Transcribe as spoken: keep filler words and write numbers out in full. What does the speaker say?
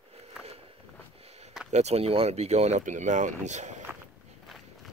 That's when you want to be going up in the mountains.